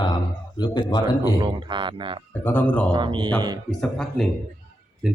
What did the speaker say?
ามหรือเป็นวัดนั่นเอง ส่วนของโรงทานนะครับ แต่ก็ต้องรอ ก็มี นะครับอีกสักพักหนึ่ง